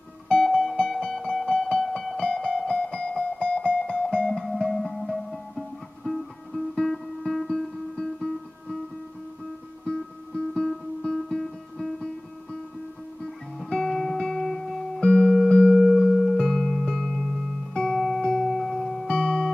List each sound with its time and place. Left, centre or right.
0.4 s music: centre
4.3 s music: centre
9.8 s music: centre
13.7 s music: centre
15.8 s music: centre
17.9 s music: centre
18.3 s singing bowl: centre
18.8 s music: centre
19.0 s music: centre